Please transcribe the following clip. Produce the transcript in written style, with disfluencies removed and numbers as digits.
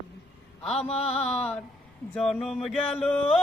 আমার জনম গেল।